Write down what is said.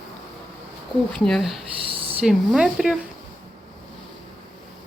Кухня 7 метрів.